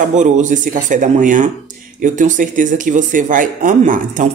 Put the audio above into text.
Saboroso esse café da manhã. Eu tenho certeza que você vai amar. Então